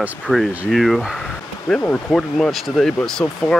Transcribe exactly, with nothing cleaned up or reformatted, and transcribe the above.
As pretty as you. We haven't recorded much today, but so far